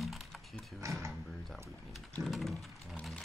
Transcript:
Q2 is the number that we need, and